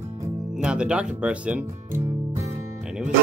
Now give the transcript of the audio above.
Now the doctor bursts in, and he was